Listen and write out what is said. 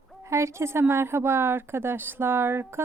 Herkese merhaba arkadaşlar.